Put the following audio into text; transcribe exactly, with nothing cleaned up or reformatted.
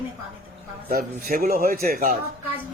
পাবে তো বাবা। তা সেগুলো হয়েছে কাজ? সব কাজ।